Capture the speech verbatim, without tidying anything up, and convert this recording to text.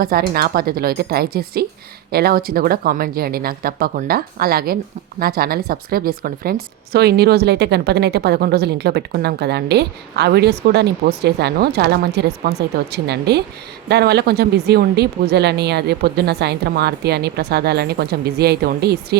ఒకసారి నా పద్ధతిలో అయితే ట్రై చేసి ఎలా వచ్చిందో కూడా కామెంట్ చేయండి నాకు తప్పకుండా. అలాగే నా ఛానల్ని సబ్స్క్రైబ్ చేసుకోండి ఫ్రెండ్స్. సో ఇన్ని రోజులు అయితే గణపతిని అయితే పదకొండు రోజులు ఇంట్లో పెట్టుకున్నాం కదండి. ఆ వీడియోస్ కూడా నేను పోస్ట్ చేశాను. చాలా మంచి రెస్పాన్స్ అయితే వచ్చిందండి. దానివల్ల కొంచెం బిజీ ఉండి పూజలని, అదే పొద్దున్న సాయంత్రం ఆరతి అని, ప్రసాదాలని కొంచెం బిజీ అయితే ఉండి ఇస్త్రీ.